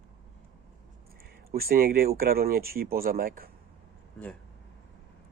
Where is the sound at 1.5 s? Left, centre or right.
Right.